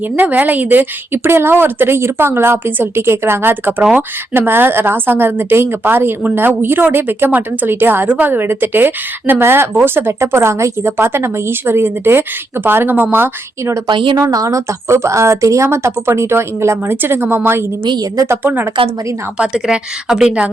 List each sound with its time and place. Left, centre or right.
0.2 s speech: right
13.7 s speech: right
15.6 s speech: right
19.4 s a woman's voice: centre